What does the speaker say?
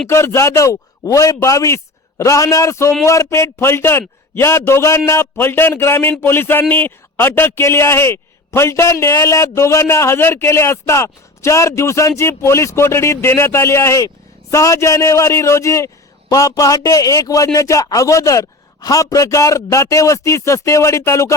शंकर जाधव वय 22, राहणार सोमवार पेठ फलटण या दोघांना फलटण ग्रामीण पोलिसांनी अटक केली आहे. फलटण न्यायालयात दोघांना हजर केले असता 4 दिवसांची पोलीस कोठडी देण्यात आली आहे. 6 जानेवारी रोजी पहाटे 1 वाजण्याच्या अगोदर हा प्रकार दातेवस्ती सस्तेवाडी तालुका.